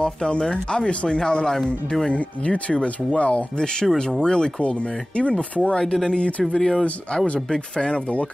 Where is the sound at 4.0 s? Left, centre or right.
Left.